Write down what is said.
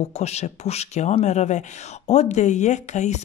Ukoše puške Omerove, ode jeka.